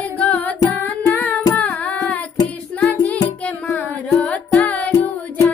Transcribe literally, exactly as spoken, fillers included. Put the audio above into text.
गोदानवा कृष्ण जी के मारो तारू।